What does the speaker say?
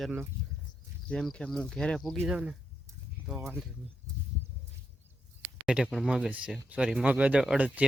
જેમ કે હું ઘેરે પૂગી જાઉં ને તો વાંધો નહીં. પેટે પણ મગજ છે, સોરી, મગજ અડદ.